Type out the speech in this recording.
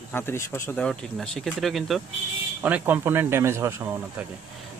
হাতের স্পর্শ দেওয়া ঠিক না, সেক্ষেত্রেও কিন্তু অনেক কম্পোনেন্ট ড্যামেজ হওয়ার সম্ভাবনা থাকে।